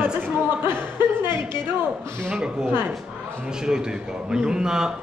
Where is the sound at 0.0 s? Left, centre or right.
Right.